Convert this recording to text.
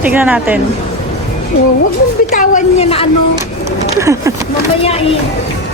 Tignan natin. Oh, huwag mong bitawan niya na ano. Mamaya eh.